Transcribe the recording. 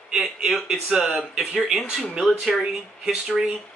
It's if you're into military history,